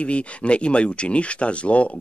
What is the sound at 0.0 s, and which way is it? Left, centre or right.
Speech, left.